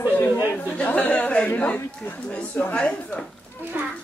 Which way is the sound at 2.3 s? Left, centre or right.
Left.